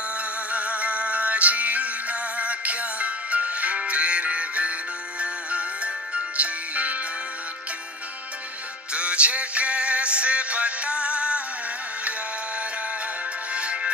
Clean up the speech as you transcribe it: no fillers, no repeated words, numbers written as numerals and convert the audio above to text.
जीना क्या तेरे बिना जीना क्यों, तुझे कैसे बताऊं यारा।